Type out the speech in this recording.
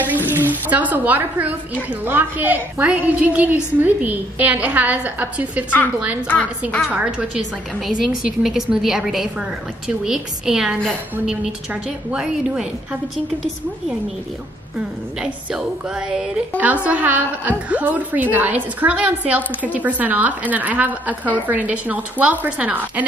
Everything. It's also waterproof. You can lock it. Why aren't you drinking your smoothie? And it has up to 15 blends on a single charge, which is like amazing. So you can make a smoothie every day for like 2 weeks and wouldn't even need to charge it. What are you doing? Have a drink of the smoothie I made you. That's so good. I also have a code for you guys. It's currently on sale for 50% off, and then I have a code for an additional 12% off. And